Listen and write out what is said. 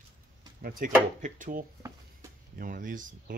I'm going to take a little pick tool, one of these little